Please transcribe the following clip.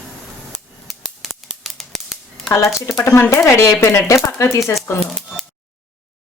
అలా చిటపటమంటే రెడీ అయిపోయినట్టే, పక్కకు తీసేసుకుందాం.